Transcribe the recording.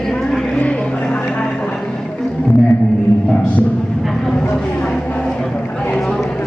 คุณแม่คงมีความสุข